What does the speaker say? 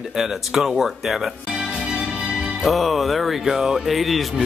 And it's gonna work, damn it. Oh, there we go. 80s music.